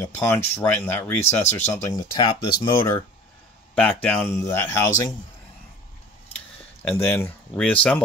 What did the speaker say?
A punch right in that recess or something to tap this motor back down into that housing and then reassemble.